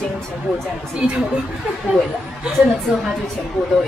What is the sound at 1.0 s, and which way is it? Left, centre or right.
Speech, centre.